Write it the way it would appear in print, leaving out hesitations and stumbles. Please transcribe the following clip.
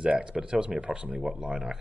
Exact, but it tells me approximately what line I